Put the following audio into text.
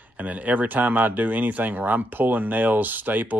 And then every time I do anything where I'm pulling nails, staples,